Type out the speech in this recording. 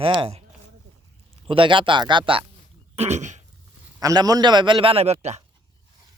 হ্যাঁ, হুদা গাতা গাতা। আমরা মন্ডে ভাই বলে বানাইবো একটা।